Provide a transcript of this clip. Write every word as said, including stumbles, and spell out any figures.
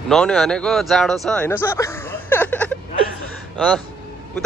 नुहाउने भनेको जाडो छ होइन सर? अँ।